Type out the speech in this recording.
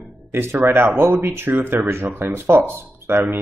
is to write out what would be true if the original claim was false. So that would mean